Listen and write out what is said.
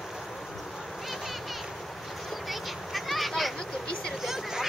多分よく見せるとやって。